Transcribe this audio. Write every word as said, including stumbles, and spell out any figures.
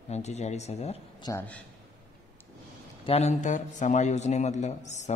पंचेचाळीस हजार चारशे. त्यानंतर समायोजनेमधलं.